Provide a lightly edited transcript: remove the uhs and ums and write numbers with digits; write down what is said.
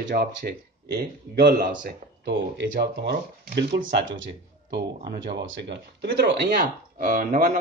જવાબ છે એ ગર્લ આવશે. તો એ જવાબ તમારો બિલકુલ સાચો છે. તો આનો જવાબ આવશે ગર્લ. તો મિત્રો, અહીંયા નવા નવા.